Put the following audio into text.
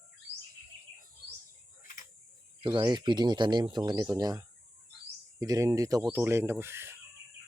Ito guys, pwedeng itanim itong ganito niya. Pwede rin dito putulin tapos.